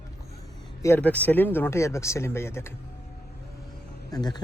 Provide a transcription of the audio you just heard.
Airbag Selim, দুটোটা airbag Selim ভাইয়া, দেখেন দেখেন।